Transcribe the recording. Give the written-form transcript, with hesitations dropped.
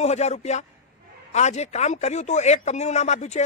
હજાર રૂપિયા. આ જે કામ કર્યું હતું એક કંપનીનું નામ આપ્યું છે.